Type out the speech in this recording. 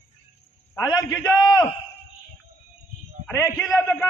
साजन खींचो। अरे एक ही ले।